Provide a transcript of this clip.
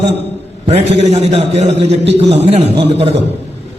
പ്രേക്ഷകരെ ഞാൻ ഇതാ കേരളത്തിലെ ഞെട്ടിക്കുന്ന, അങ്ങനെയാണ് അവന്റെ തുടക്കം.